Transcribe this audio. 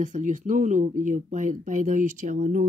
یُس نوٚو نوٚو یہِ پیدٲیِش چھِ یِوان، نوٚو۔